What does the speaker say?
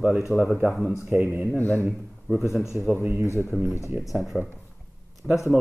By little, other governments came in, and then representatives of the user community, etc. That's the most